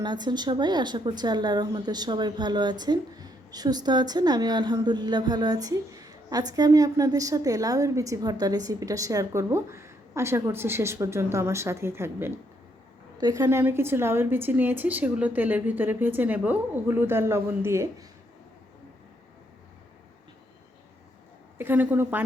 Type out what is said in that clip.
আছেন সবাই? আশা করছি আল্লাহর রহমতে সবাই ভালো আছেন, সুস্থ আছেন। আমি আলহামদুলিল্লাহ ভালো আছি। আজকে আমি আপনাদের সাথে লাউয়ের বিচি ভর্তা রেসিপিটা শেয়ার করব। আশা করছি শেষ পর্যন্ত আমার সাথেই থাকবেন। তো এখানে আমি কিছু লাউয়ের বিচি নিয়েছি, সেগুলো তেলের ভিতরে ভেজে নেব হলুদ আর লবণ দিয়ে। এখানে কোনো পানি